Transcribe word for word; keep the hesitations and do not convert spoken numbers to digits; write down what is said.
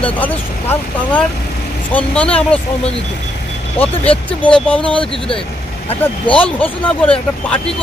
তাদের তার সম্মানে আমরা সম্মানিত। অতএব এর চেয়ে বড় পাওনা আমাদের কিছু নেই। একটা দল ঘোষণা করে, একটা পার্টি।